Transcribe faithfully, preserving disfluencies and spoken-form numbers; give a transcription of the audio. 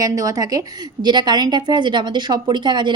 জ্ঞান দেওয়া থাকে, যেটা কারেন্ট অ্যাফেয়ার্স, যেটা আমাদের সব পরীক্ষা কাজে।